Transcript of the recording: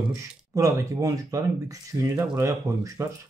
Buradaki boncukların bir küçüğünü de buraya koymuşlar.